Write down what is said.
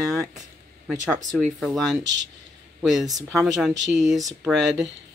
My chop suey for lunch with some Parmesan cheese, bread,